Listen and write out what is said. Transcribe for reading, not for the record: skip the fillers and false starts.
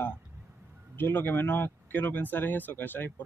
Yo lo que menos quiero pensar es eso, ¿cachai?